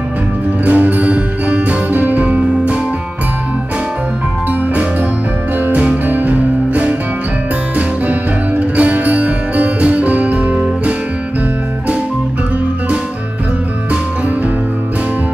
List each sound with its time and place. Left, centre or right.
0.7 s music: right
5.7 s music: right
8.1 s music: right